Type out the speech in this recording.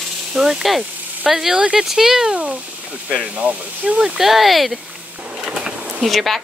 You look good. Buzz, you look good too. You look better than all of us. You look good. Here's your back.